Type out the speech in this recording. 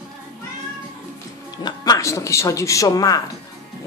Na, másnak is hagyj jusson már!